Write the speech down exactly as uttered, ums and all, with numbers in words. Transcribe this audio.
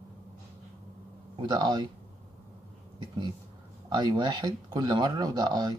وده I اتنين، I واحد كل مرة وده I.